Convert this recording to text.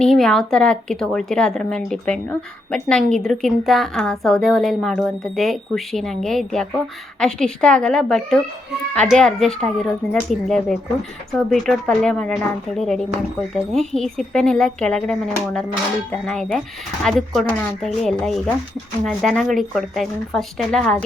ನೀವು ಯಾವ ಥರ ಅಕ್ಕಿ ತೊಗೊಳ್ತೀರೋ ಅದ್ರ ಮೇಲೆ ಡಿಪೆಂಡು. ಬಟ್ ನಂಗೆ ಇದ್ರಕ್ಕಿಂತ ಸೌದೆ ಒಲೇಲಿ ಮಾಡುವಂಥದ್ದೇ ಖುಷಿ ನನಗೆ. ಇದು ಯಾಕೋ ಅಷ್ಟು ಇಷ್ಟ ಆಗೋಲ್ಲ, ಬಟ್ಟು ಅದೇ ಅಡ್ಜಸ್ಟ್ ಆಗಿರೋದ್ರಿಂದ ತಿನ್ನಲೇಬೇಕು. ಸೊ ಬೀಟ್ರೋಟ್ ಪಲ್ಯ ಮಾಡೋಣ ಅಂಥೇಳಿ ರೆಡಿ ಮಾಡ್ಕೊಳ್ತಾಯಿದ್ದೀನಿ. ಈ ಸಿಪ್ಪೆನೆಲ್ಲ ಕೆಳಗಡೆ ಮನೆ ಓನರ್ ಮನೇಲಿ ದನ ಇದೆ, ಅದಕ್ಕೆ ಕೊಡೋಣ ಅಂತೇಳಿ ಎಲ್ಲ ಈಗ ದನಗಳಿಗೆ ಕೊಡ್ತಾಯಿದ್ದೀನಿ. ಫಸ್ಟೆಲ್ಲ ಹಾಗೆ.